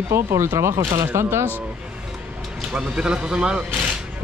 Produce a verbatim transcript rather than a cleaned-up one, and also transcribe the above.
Por el trabajo hasta las tantas. Cuando empiezan las cosas mal.